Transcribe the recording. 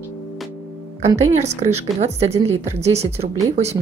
Контейнер с крышкой 21 литр, 10 рублей.